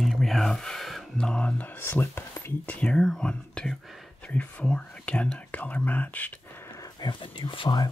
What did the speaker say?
We have non-slip feet here. 1, 2, 3, 4. Again, color matched. We have the NuPhy